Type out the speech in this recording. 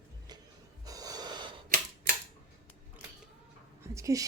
আজকে।